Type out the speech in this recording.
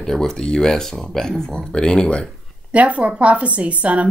They're with the U.S., so back and forth. But anyway. Therefore prophesy, son of